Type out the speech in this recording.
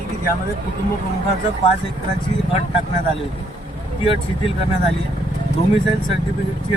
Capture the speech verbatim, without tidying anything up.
की ज्यामध्ये कुटुंब प्रमुखाचं पाच एकराची अट टाकण्यात आली होती, ती अट शिथिल करण्यात आली आहे. डोमिसाईल सर्टिफिकेटची.